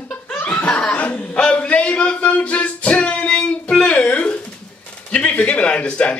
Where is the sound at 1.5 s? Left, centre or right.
Left.